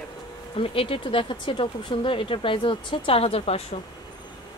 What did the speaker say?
আমি এটা একটু দেখাচ্ছি, এটাও খুব সুন্দর। এটার প্রাইস হচ্ছে 4500।